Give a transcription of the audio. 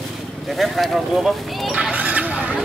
Giấy phép khai thác gua.